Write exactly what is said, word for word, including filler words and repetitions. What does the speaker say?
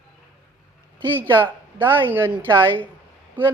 ที่จะได้เงินใช้